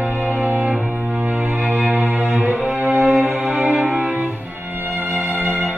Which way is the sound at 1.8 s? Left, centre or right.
Right.